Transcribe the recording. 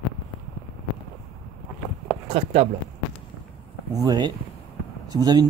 Tractable. Vous verrez, si vous avez une